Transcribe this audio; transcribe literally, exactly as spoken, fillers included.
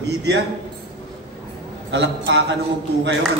Media. Palakpakan naman po kayo.